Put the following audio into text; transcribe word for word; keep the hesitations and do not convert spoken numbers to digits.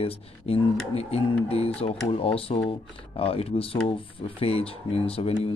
In in this hole also uh, it will show phage, means when you.